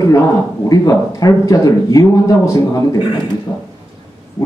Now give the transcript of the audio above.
그러나 우리가 탈북자들을 이용한다고 생각하면 되는 거 아닙니까?